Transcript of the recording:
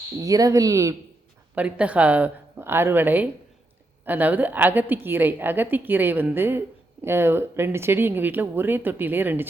இரவில் பறித்த அறுவடை, அதாவது அகத்திக்கீரை. அகத்திக்கீரை வந்து 2 செடி எங்கள் வீட்டில் ஒரே தொட்டிலே 2.